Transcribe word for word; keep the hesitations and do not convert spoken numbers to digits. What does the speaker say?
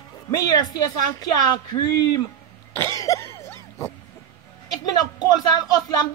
Me hair stay and can't cream. If me no come and hustle and